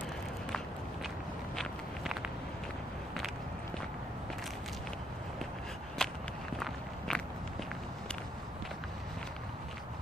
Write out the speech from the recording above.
(no speech)